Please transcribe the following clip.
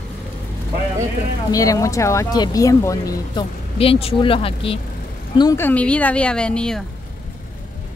Miren, muchachos, aquí es bien bonito, bien chulos aquí. Nunca en mi vida había venido.